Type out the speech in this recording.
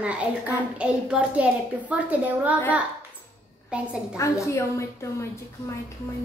È il portiere più forte d'Europa, pensa l'Italia. Anch'io metto Magic Mike.